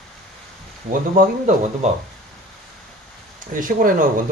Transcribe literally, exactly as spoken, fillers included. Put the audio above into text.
원두막입니다. 원두막. 시골에는 원두.